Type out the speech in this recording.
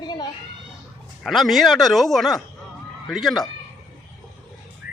അണ്ണാ മീനാട്ടോ, രോഗമാണോ, പിടിക്കണ്ട.